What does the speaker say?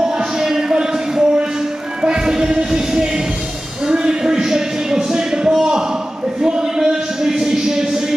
Last year and voting for us. Thanks for giving us this gig. We really appreciate it. We'll see you at the bar. If you want any merch, the new t-shirts, see you.